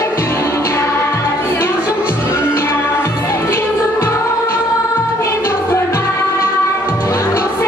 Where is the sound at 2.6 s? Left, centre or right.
Left.